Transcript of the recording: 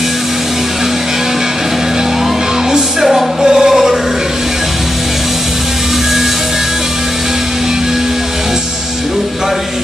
O seu amor, o seu carinho.